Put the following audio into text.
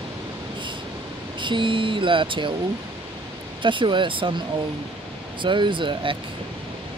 Shealtiel, Jeshua son of Jozadak.